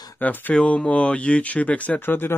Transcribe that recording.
Film or YouTube, etc.